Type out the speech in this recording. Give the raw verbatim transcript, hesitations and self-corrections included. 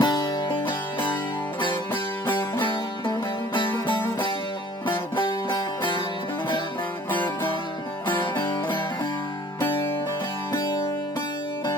(no speech)